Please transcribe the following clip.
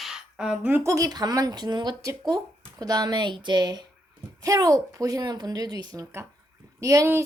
물고기 밥만 주는 거 찍고 그 다음에 이제 새로 보시는 분들도 있으니까 리안이.